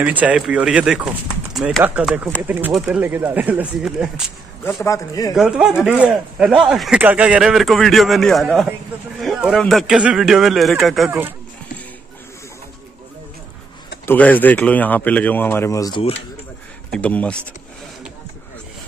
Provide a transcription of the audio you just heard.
भी चाय पी। और ये देखो मैं काका देखो कितनी बोतल लेके जा रहे हैं लस्सी के लिए। गलत बात नहीं है, गलत बात नहीं है, है ना। काका कह रहे हैं मेरे को वीडियो में नहीं आना, और हम धक्के से वीडियो में ले रहे काका को। तो गाइस देख लो यहाँ पे लगे हुए हमारे मजदूर एकदम मस्त।